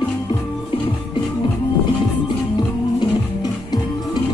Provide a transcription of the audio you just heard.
(no speech)